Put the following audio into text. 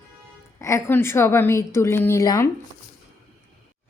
এখন সব আমি তুলে নিলাম।